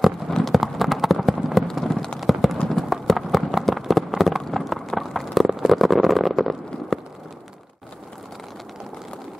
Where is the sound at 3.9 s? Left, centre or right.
Centre.